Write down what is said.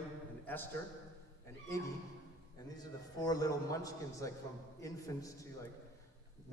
And Esther and Iggy. And these are the four little munchkins, like from infants to like